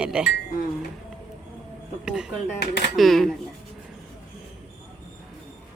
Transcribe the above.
അല്ലേ? ഇപ്പൊ പൂക്കളുടെ ഒരു സമയമാണല്ലോ.